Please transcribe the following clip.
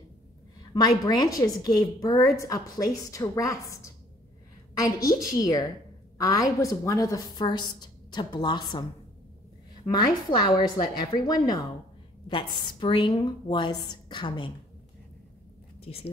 My branches gave birds a place to rest. And each year, I was one of the first to blossom. My flowers let everyone know that spring was coming. Do you see?